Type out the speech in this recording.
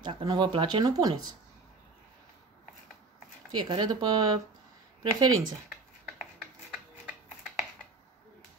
Dacă nu vă place, nu puneți. Fiecare după preferință.